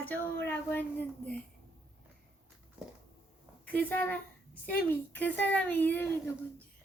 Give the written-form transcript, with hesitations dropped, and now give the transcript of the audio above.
가져오라고 했는데 그 사람 쌤이 그 사람의 이름이 누군지.